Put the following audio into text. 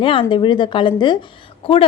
அந்த விழுதை கலந்து கூட.